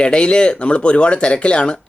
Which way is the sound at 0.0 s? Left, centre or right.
Left.